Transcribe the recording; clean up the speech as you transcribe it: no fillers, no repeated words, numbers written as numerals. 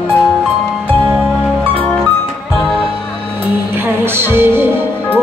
一开始。